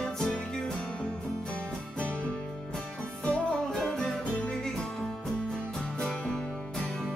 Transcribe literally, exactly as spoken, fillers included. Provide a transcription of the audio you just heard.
Into you. I'm falling into me.